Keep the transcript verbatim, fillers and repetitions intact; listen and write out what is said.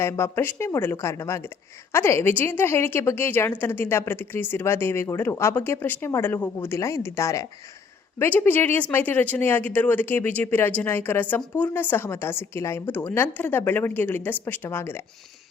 ಎಂಬ ಪ್ರಶ್ನೆ ಮೂಡಲು ಕಾರಣವಾಗಿದೆ. ಆದರೆ ವಿಜಯೇಂದ್ರ ಹೇಳಿಕೆ ಬಗ್ಗೆ ಜಾಣತನದಿಂದ ಪ್ರತಿಕ್ರಿಯಿಸಿರುವ ದೇವೇಗೌಡರು ಆ ಬಗ್ಗೆ ಪ್ರಶ್ನೆ ಮಾಡಲು ಹೋಗುವುದಿಲ್ಲ ಎಂದಿದ್ದಾರೆ. ಬಿಜೆಪಿ ಜೆಡಿಎಸ್ ಮೈತ್ರಿ ರಚನೆಯಾಗಿದ್ದರೂ ಅದಕ್ಕೆ ಬಿಜೆಪಿ ರಾಜ್ಯ ನಾಯಕರ ಸಂಪೂರ್ಣ ಸಹಮತ ಸಿಕ್ಕಿಲ್ಲ ಎಂಬುದು ನಂತರದ ಬೆಳವಣಿಗೆಗಳಿಂದ ಸ್ಪಷ್ಟವಾಗಿದೆ.